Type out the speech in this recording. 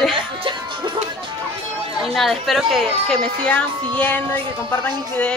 Y nada, espero que me sigan siguiendo y que compartan mis videos.